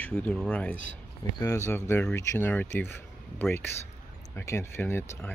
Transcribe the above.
Should rise because of the regenerative brakes. I can't film it. I